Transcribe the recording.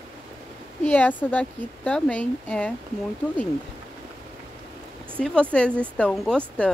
E essa daqui também é muito linda. Se vocês estão gostando,